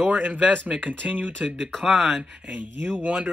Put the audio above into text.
Your investment continue to decline and you wonder